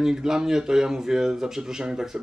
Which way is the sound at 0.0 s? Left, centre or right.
Centre.